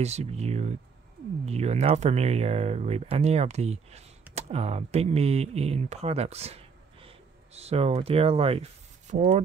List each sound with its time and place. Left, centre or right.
0.0 s speech: right